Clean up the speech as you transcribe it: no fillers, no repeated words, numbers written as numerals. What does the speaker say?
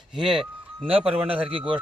हे न परवडण्यासारखी गोष्ट.